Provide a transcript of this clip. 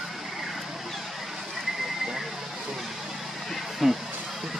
បងនេះមកគុំ។